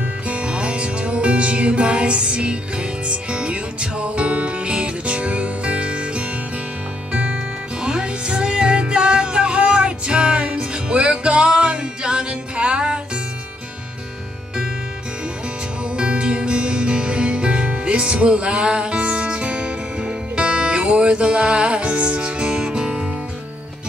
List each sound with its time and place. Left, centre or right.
0.3 s music: right
7.8 s music: right
15.8 s music: right